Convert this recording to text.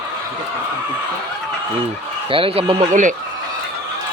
Kailan ka ba mag-uli?